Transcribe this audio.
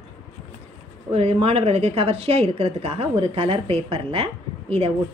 ஒரு மாணவர்களுக்கு கவர்ச்சியாக இருக்கிறதுக்காக ஒரு கலர் பேப்பரில் இதை ஒட்டி.